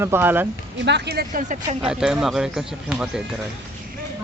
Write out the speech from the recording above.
Anong pangalan? Immaculate Conception Ah, ito yung Immaculate Conception Cathedral.